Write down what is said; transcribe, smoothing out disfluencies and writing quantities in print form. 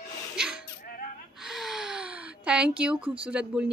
Thank you, खूबसूरत बोलने।